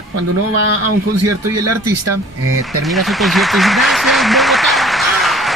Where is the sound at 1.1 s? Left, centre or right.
Right.